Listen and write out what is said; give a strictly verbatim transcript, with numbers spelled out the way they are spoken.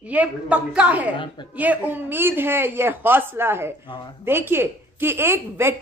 ये पक्का है, ये उम्मीद है, ये हौसला है। देखिए कि एक।